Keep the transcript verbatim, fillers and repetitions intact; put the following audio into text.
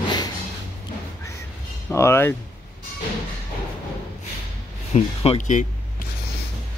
All right. Okay.